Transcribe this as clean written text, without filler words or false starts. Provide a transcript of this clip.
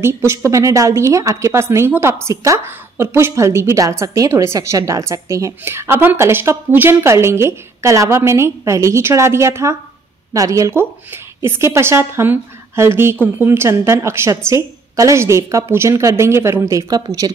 पुष्प मैंने डाल दिए हैं, आपके पास नहीं हो तो आप सिक्का और पुष्प हल्दी भी डाल सकते हैं, थोड़े से अक्षर डाल सकते हैं। अब हम कलश का पूजन कर लेंगे। कलावा मैंने पहले ही चढ़ा दिया था नारियल को। इसके पश्चात हम हल्दी, कुमकुम, चंदन, अक्षत से कलश देव का पूजन कर देंगे, वरुण देव का पूजन।